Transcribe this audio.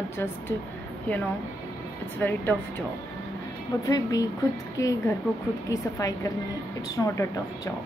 Just it's very tough job, but फिर भी खुद के घर को खुद की सफाई करनी, it's not a tough job.